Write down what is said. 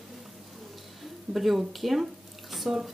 Брюки.